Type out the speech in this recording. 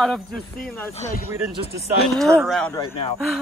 Have just seen that snake if we didn't just decide to turn around right now.